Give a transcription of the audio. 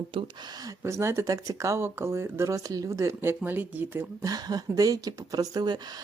Тут. Ви знаєте, так цікаво, коли дорослі люди, як малі діти. Деякі попросили.